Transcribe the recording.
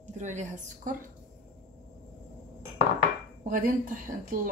نديرو عليها السكر وغادي نطلعو.